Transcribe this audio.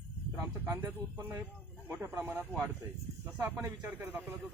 तर आमचं कांद्याचं उत्पन्न हे मोठ्या प्रमाणात वाढतंय. तसं आपण हे विचार करत आपल्याला जो.